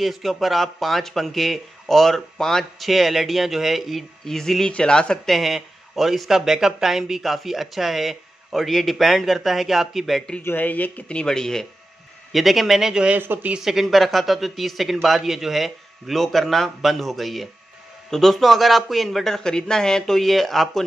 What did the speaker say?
इसके ऊपर आप 5 पंखे और 5-6 LEDियाँ जो है ईज़िली चला सकते हैं और इसका बैकअप टाइम भी काफ़ी अच्छा है और ये डिपेंड करता है कि आपकी बैटरी जो है ये कितनी बड़ी है। ये देखें, मैंने जो है इसको 30 सेकंड पर रखा था तो 30 सेकंड बाद ये जो है ग्लो करना बंद हो गई है। तो दोस्तों, अगर आपको ये इन्वर्टर ख़रीदना है तो ये आपको।